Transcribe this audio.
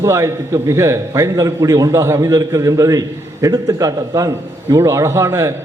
சமுதாயத்துக்கு மிக பயன் தரக்கூடிய ஒன்றாக அமைந்திருக்கிறது என்பதை எடுத்துக்காட்டத்தான் இவ்வளவு அழகான.